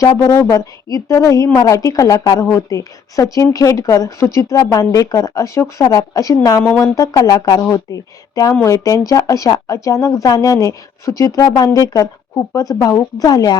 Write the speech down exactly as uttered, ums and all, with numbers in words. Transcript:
त्यांच्याबरोबर इतरही मराठी कलाकार होते. सचिन खेडेकर, सुचित्रा बांदेकर, अशोक सराफ असे नामवंत कलाकार होते. त्यामुळे त्यांच्या अशा अचानक जाण्याने सुचित्रा बांदेकर खूपच भावूक झाल्या.